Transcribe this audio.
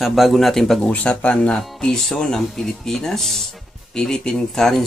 Sa bago natin pag-uusapan na piso ng Pilipinas, Philippine currency.